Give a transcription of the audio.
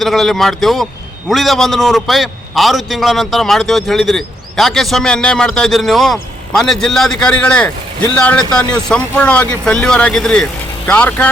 ದಿನಗಳಲ್ಲಿ ಮಾಡ್ತೇವೆ, ಉಳಿದ 100 ರೂಪಾಯಿ 6 ತಿಂಗಳ ನಂತರ ಮಾಡ್ತೇವೆ ಅಂತ ಹೇಳಿದ್ರಿ. ಯಾಕೆ ಸ್ವಾಮಿ ಅನ್ಯಾಯ ಮಾಡ್ತಾ ಇದ್ದೀರಿ ನೀವು? ಮಾನ್ಯ ಜಿಲ್ಲಾಧಿಕಾರಿಗಳೇ, ಜಿಲ್ಲಾಡಳಿತ ನೀವು ಸಂಪೂರ್ಣವಾಗಿ ಫೆಲ್ಯೂರ್ ಆಗಿದ್ರಿ. ಕಾರ್ಖಾನೆ.